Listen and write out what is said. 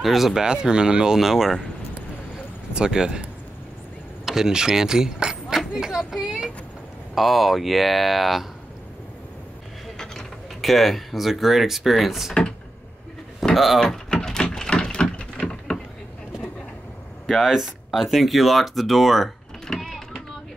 There's a bathroom in the middle of nowhere. It's like a hidden shanty. Oh yeah. Okay, it was a great experience. Uh-oh. Guys, I think you locked the door.